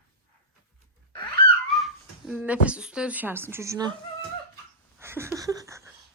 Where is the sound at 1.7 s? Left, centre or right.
Centre.